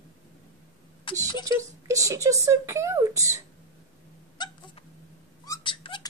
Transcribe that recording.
Is she just so cute?